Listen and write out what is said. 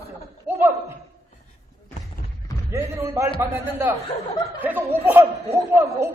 5번. 얘들이 오늘 말 마음에 안 든다. 계속 5번, 5번, 5번.